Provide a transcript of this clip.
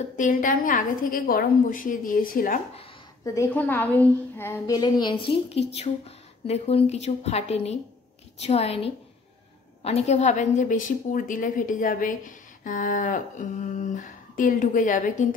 তেলটা আমি আগে থেকে গরম বসিয়ে দিয়েছিলাম। তো দেখুন আমি বেলে নিয়েছি, কিচ্ছু দেখুন কিছু ফাটেনি, কিচ্ছু হয়নি। অনেকে ভাবেন যে বেশি পুর দিলে ফেটে যাবে, তেল ঢুকে যাবে, কিন্তু